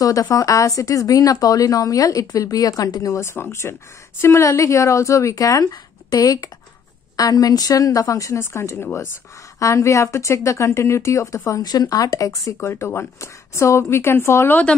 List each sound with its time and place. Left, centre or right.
0.0 s speech: left
9.6 s speech: left
11.6 s speech: left
12.5 s speech: left